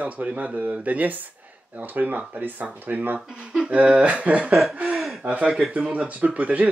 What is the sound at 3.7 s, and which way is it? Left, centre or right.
Speech, right.